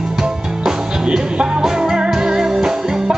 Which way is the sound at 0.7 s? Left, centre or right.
Centre.